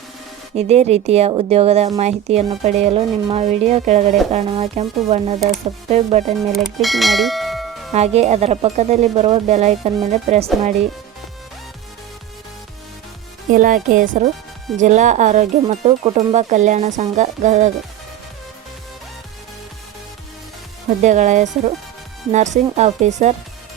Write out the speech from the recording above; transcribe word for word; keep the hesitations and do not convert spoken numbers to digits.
ಇದೇ ರೀತಿಯ ಉದ್ಯೋಗದ ಮಾಹಿತಿಯನ್ನು ಪಡೆಯಲು ನಿಮ್ಮ ವಿಡಿಯೋ ಕೆಳಗಡೆ ಕಾಣುವ ಕೆಂಪು ಬಣ್ಣದ ಸಬ್ಸ್ಕ್ರೈಬ್ ಬಟನ್ ಮೇಲೆ ಕ್ಲಿಕ್ ಮಾಡಿ. ಹಾಗೆ ಅದರ ಪಕ್ಕದಲ್ಲಿ ಬರುವ ಬೆಲ್ ಐಕನ್ ಮೇಲೆ ಪ್ರೆಸ್ ಮಾಡಿ. ಇಲಾಖೆ ಹೆಸರು ಜಿಲ್ಲಾ ಆರೋಗ್ಯ ಮತ್ತು ಕುಟುಂಬ ಕಲ್ಯಾಣ ಸಂಘ, ಗದಗ. ಹುದ್ದೆಗಳ ಹೆಸರು ನರ್ಸಿಂಗ್ ಆಫೀಸರ್.